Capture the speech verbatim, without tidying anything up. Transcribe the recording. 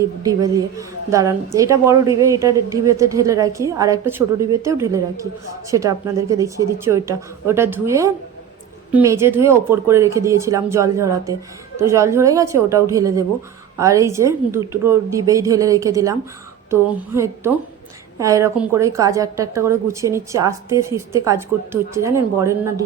ডিবে দিয়ে। দাঁড়ান, এটা বড় ডিবে, এটা ডিবেতে ঢেলে রাখি, আর একটা ছোটো ডিবেতেও ঢেলে রাখি, সেটা আপনাদেরকে দেখিয়ে দিচ্ছি। ওইটা ওটা ধুয়ে মেজে ধুয়ে ওপর করে রেখে দিয়েছিলাম জল ঝরাতে, তো জল ঝরে গেছে, ওটাও ঢেলে দেবো। আর এই যে দুটো ডিবেই ঢেলে রেখে দিলাম। তো এই তো এরকম করেই কাজ একটা একটা করে গুছিয়ে নিচ্ছি, আস্তে সুস্থে কাজ করতে হচ্ছে জানেন, বরের না।